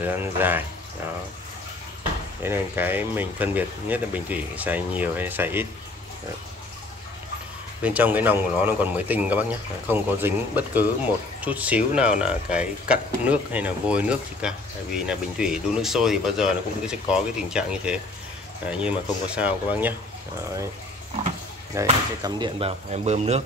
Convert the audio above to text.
Gian dài đó. Thế nên cái mình phân biệt nhất là bình thủy xài nhiều hay xài ít. Đấy. Bên trong cái nòng của nó còn mới tinh các bác nhé, không có dính bất cứ một chút xíu nào là cái cặn nước hay là vôi nước gì cả. Tại vì là bình thủy đun nước sôi thì bao giờ nó cũng sẽ có cái tình trạng như thế. Đấy, nhưng mà không có sao các bác nhé. Đấy. Đây em sẽ cắm điện vào, em bơm nước.